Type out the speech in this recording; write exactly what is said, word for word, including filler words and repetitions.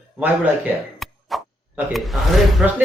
Why would I care? Okay, ಅಂದ್ರೆ ಪ್ರಶ್ನೆ.